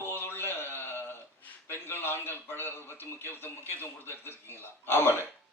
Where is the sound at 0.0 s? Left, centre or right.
Left.